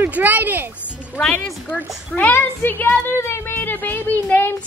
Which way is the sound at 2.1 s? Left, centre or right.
Left.